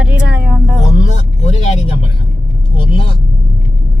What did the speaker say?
ശരീരമായോണ്ട്. ഒന്ന്, ഒരു കാര്യം ഞാൻ പറയാം. ഒന്ന്.